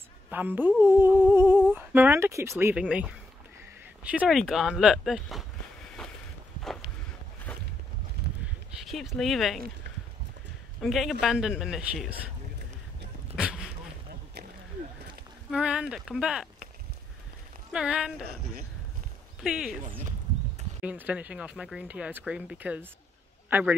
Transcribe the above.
Bamboo! Miranda keeps leaving me. She's already gone. Look, there. She keeps leaving. I'm getting abandonment issues. Miranda, come back. Miranda, please. Finishing off my green tea ice cream because I really